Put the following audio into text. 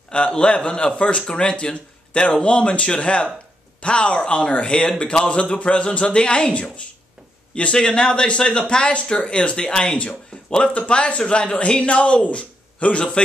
11 of 1 Corinthians that a woman should have power on her head because of the presence of the angels. You see, and now they say the pastor is the angel. Well, if the pastor's angel, he knows who's a